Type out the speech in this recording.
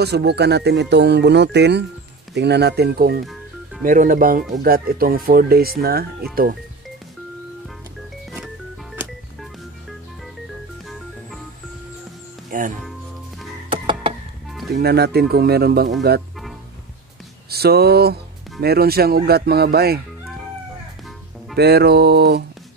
Subukan natin itong bunutin. Tingnan natin kung meron na bang ugat itong 4 days na ito. Yan. Tingnan natin kung meron bang ugat. So, meron siyang ugat mga bay. Pero